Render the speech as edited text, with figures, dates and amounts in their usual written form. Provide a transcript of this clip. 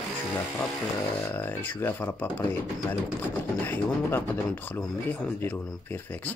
Cheveux à frappe، cheveux à frappe après مع الوقت نقدروا نحيوهم ولا نقدروا ندخلوهم مليح ونديرو لهم perfection.